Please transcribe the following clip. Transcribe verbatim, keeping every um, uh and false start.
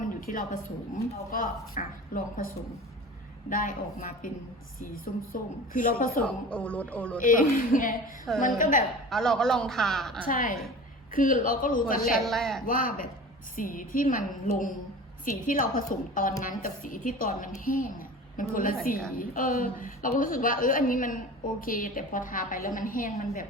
มันอยู่ที่เราผสม เราก็อ่ะลองผสมได้ออกมาเป็นสีส้มๆ คือเราผสม โอรสโอรส เองไง มันก็แบบ เอาเราก็ลองทาอ่ะ ใช่ คือเราก็รู้กันแหละ เวอร์ชันแรก ว่าแบบสีที่มันลงสีที่เราผสมตอนนั้นกับสีที่ตอนมันแห้งอ่ะ มันคนละสี เออ เราก็รู้สึกว่าเอออันนี้มันโอเค แต่พอทาไปแล้วมันแห้งมันแบบ